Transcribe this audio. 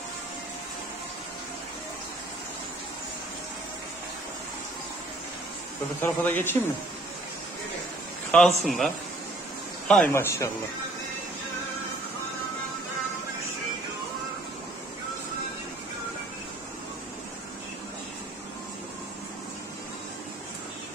Öbür tarafa da geçeyim mi? Kalsın lan. Hay maşallah.